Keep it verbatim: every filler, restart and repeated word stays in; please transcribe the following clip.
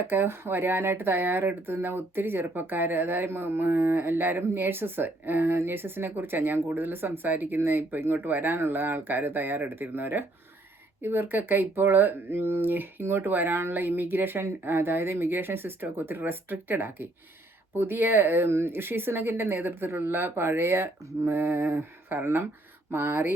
ഒക്കെ വരാനായിട്ട് തയ്യാറെടുത്തുന്ന ഒത്തിരി ചെറുപ്പക്കാർ, അതായത് എല്ലാവരും നേഴ്സസ്, നേഴ്സസിനെ കുറിച്ചാണ് ഞാൻ കൂടുതൽ സംസാരിക്കുന്നത്. ഇപ്പോൾ ഇങ്ങോട്ട് വരാനുള്ള ആൾക്കാർ തയ്യാറെടുത്തിരുന്നവർ, ഇവർക്കൊക്കെ ഇപ്പോൾ ഇങ്ങോട്ട് വരാനുള്ള ഇമിഗ്രേഷൻ, അതായത് ഇമിഗ്രേഷൻ സിസ്റ്റമൊക്കെ ഒത്തിരി റെസ്ട്രിക്റ്റഡ് ആക്കി. പുതിയ ഋഷി സുനകിന്റെ നേതൃത്വത്തിലുള്ള പഴയ ഭരണം മാറി.